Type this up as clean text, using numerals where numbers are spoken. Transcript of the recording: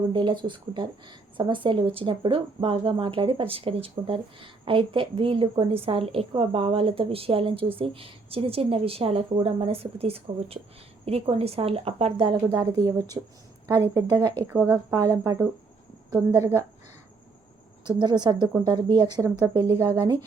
ఉండేలా చూసుకుంటారు. సమస్యలు వచ్చినప్పుడు బాగా మాట్లాడి పరిష్కరించుకుంటారు. అయితే వీళ్ళు కొన్నిసార్లు ఎక్కువ భావాలతో విషయాలను చూసి చిన్న చిన్న విషయాలకు కూడా మనసుకు తీసుకోవచ్చు. ఇది కొన్నిసార్లు అపార్థాలకు దారితీయవచ్చు. కానీ పెద్దగా ఎక్కువగా కాలం పాటు తొందరగా తొందరగా సర్దుకుంటారు. బి అక్షరంతో పెళ్లి కాగానే.